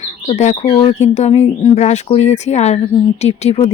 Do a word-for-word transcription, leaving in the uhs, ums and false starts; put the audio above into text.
তো দেখো, ওর কিন্তু আমি ব্রাশ করিয়েছি আর টিপ টিপও।